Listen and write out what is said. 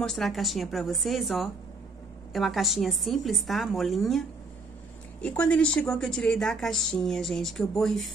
Mostrar a caixinha pra vocês, ó. É uma caixinha simples, tá? Molinha. E quando ele chegou, que eu tirei da caixinha, gente, que eu borrifei.